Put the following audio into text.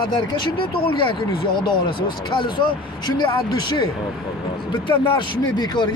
Подарка shunday tug'ilgan kuningizga, xudo xohlasa. O'zi колесо shunday от души. Bitta narx shunday bekorga.